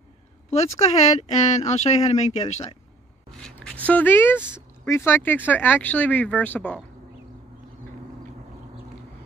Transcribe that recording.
Let's go ahead and I'll show you how to make the other side. So these Reflectix are actually reversible.